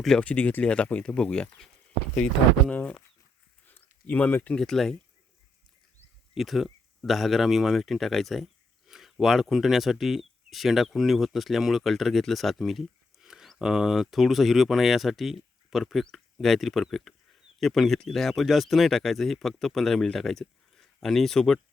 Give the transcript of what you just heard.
कुठली औषधी घेतली आहेत आपण इथं बघूया. तर इथं आपण इमामेक्टिन घेतलं आहे. इथं 10 ग्राम इमामेक्टिन टाकायचं आहे. वाढ खुंटण्यासाठी शेंडा खुंडणी होत नसल्यामुळं कल्टर घेतलं 7 मिली. थोडंसं हिरवेपणा यासाठी परफेक्ट गायत्री परफेक्ट हे पण घेतलेलं आहे आपण. जास्त नाही टाकायचं, हे फक्त 15 मिली टाकायचं आणि सोबत.